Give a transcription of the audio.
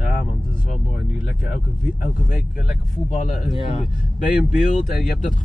Ja man, dat is wel mooi. Nu lekker elke week lekker voetballen. En ben je in beeld en je hebt dat.